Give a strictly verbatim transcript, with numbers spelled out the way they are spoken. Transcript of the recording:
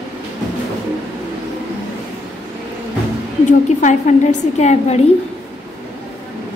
जो कि five hundred से क्या है बड़ी।